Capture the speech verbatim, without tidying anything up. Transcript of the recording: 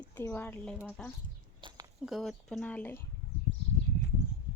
किती वाढलंय बघा, गवत पण आलंय.